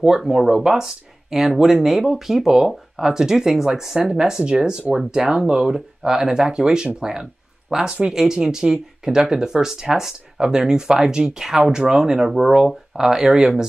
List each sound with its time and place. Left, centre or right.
0.2 s speech: centre